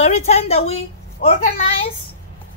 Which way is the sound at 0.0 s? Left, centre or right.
Left.